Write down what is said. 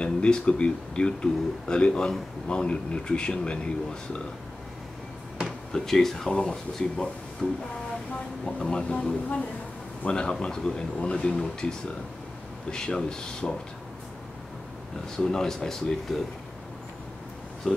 And this could be due to early on malnutrition when he was purchased. How long was he bought? A month ago. 1.5 months ago, and the owner didn't notice the shell is soft. So now it's isolated. So